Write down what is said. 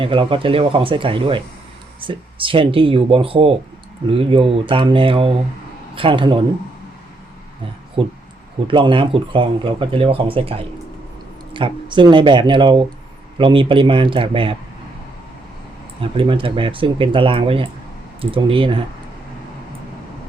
เราก็จะเรียกว่าคลองไส้ไก่ด้วย เช่นที่อยู่บนโคกหรืออยู่ตามแนวข้างถนน ขุดร่องน้ำขุดคลองเราก็จะเรียกว่าคลองไส้ไก่ ครับซึ่งในแบบเนี่ยเรามีปริมาณจากแบบ ปริมาณจากแบบซึ่งเป็นตารางไว้เนี่ยอยู่ตรงนี้นะฮะ